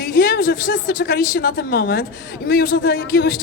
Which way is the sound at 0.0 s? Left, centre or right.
Left.